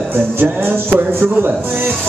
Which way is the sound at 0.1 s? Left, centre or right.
Right.